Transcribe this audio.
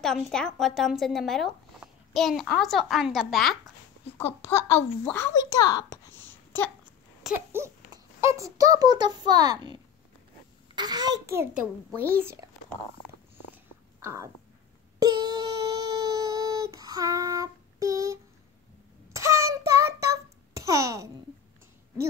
Thumbs down or thumbs in the middle. And also on the back, you could put a lollipop to eat. It's double the fun. I give the Wazor Pop a big happy 10 out of 10. You